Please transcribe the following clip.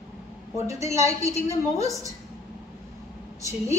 What do they like eating the most? Chili.